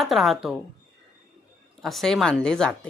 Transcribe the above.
राहतो असे मानले जाते.